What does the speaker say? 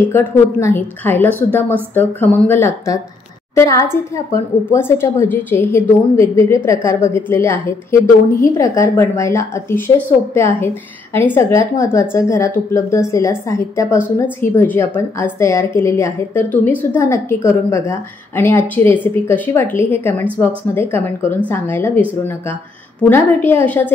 तेलकट होत नाहीत, खायला सुद्धा मस्त खमंग लागतात. तर आज इथे आपण उपवासाच्या भजीचे हे दोन वेगवेगळे प्रकार बघितलेले आहेत. हे दोन्ही प्रकार बनवायला अतिशय सोपे आहेत आणि सगळ्यात महत्त्वाचं, घरात उपलब्ध असलेल्या साहित्यापासूनच ही भजी आपण आज तयार केलेली आहे. तर तुम्ही सुद्धा नक्की करून बघा आणि आजची रेसिपी कशी वाटली हे कमेंट्स बॉक्समध्ये कमेंट करून सांगायला विसरू नका. पुन्हा भेटूया अशाच.